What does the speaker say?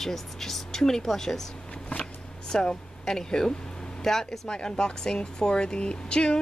Just too many plushes. So, anywho, that is my unboxing for the June.